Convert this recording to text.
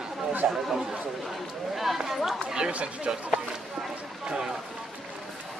Virker sindssygt Justin.